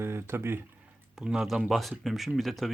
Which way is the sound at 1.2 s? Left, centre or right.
Centre.